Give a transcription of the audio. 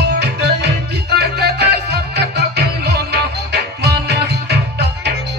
ଦେଇ ଜିତାଇ ଦେତାଇ ସବକେ।